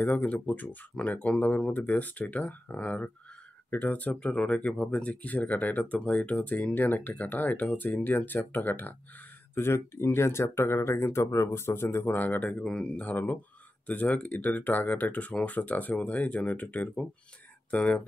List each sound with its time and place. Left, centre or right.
0.2 s speech: left
12.6 s speech: centre